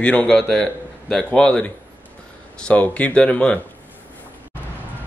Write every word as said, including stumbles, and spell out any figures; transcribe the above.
You don't got that, that quality. So keep that in mind.